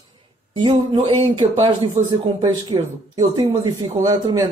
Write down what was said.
E ele é incapaz de o fazer com o pé esquerdo. Ele tem uma dificuldade tremenda.